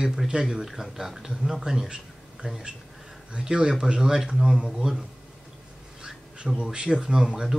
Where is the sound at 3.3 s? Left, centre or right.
Centre.